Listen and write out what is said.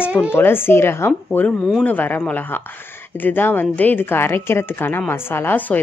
Spoon போல் சீரகம், ஒரு 3 வரமிளகா. இதுதான் வந்து இதுக்கு அரைக்கிறதுக்கான மசாலா. ஸோ.